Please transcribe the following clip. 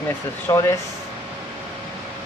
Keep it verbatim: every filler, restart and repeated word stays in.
滅不詳です。